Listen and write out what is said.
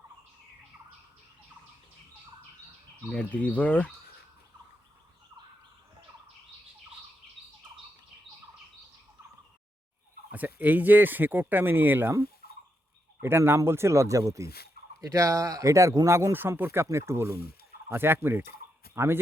Near the river. আচ্ছা, এই যে শেকড়টা আমি নিয়ে এলাম, এটার নাম বলছে লজ্জাবতী। এটার গুণাগুণ সম্পর্কে আপনি একটু বলুন। আচ্ছা, এক মিনিট। আমি যে